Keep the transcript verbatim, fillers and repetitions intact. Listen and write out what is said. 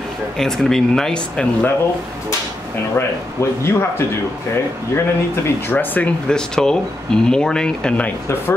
And it's gonna be nice and level and red. What you have to do, okay, you're gonna need to be dressing this toe morning and night. The first